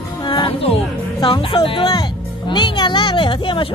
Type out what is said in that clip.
สองสูบ สองสูบด้วย นี่งานแรกเลยเหรอที่เอามาโช